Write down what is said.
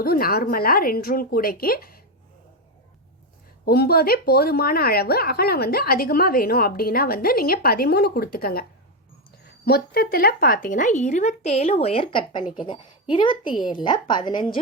நார்மலாக 2 ரூல் கூடைக்கு 9 போதுமான அளவு. அகலம் வந்து அதிகமாக வேணும் அப்படின்னா வந்து நீங்கள் 13 கொடுத்துக்கோங்க. மொத்தத்தில் பார்த்தீங்கன்னா 27 ஒயர் கட் பண்ணிக்கோங்க. 27இல் 15.